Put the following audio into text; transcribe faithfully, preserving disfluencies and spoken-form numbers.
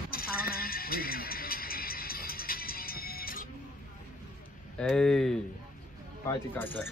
Hey, Party cracker.